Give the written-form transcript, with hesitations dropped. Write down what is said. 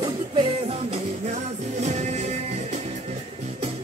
खुद पे हमें नाज है।